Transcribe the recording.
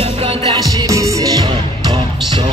무조건 다시.